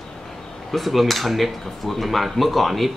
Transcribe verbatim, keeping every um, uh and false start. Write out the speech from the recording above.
รู้สึกเรามี connect กับ food มันมาเมื่อก่อนนี้